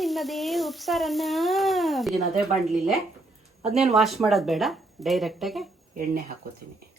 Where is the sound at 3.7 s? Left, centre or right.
Centre.